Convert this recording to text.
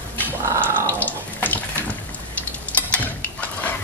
Wow.